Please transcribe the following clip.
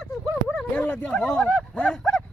এল্লা দিয়া হ, হ্যাঁ।